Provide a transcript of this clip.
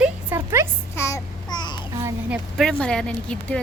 Surprise. ആ, ഞാൻ എപ്പോഴും പറയാറുണ്ട് എനിക്ക് ഇതുവരെ.